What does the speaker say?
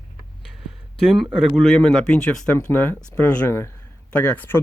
Tym regulujemy napięcie wstępne sprężyny. Tak jak z przodu.